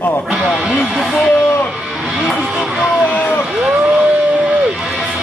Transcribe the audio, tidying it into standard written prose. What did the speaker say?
Oh, come on. Lose the book! Lose the book!